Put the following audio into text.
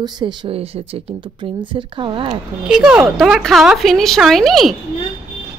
শেষ হয়ে এসেছে, কিন্তু প্রিন্সের খাওয়া এখনো। কি গো, তোমার খাওয়া ফিনিশ হয়নি?